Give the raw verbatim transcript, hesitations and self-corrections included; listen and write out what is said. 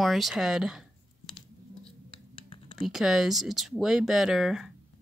Head because it's way better.